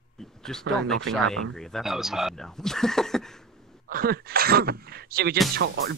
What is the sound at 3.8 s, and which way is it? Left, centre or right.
Speech, right.